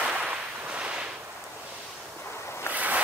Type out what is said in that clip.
(no speech)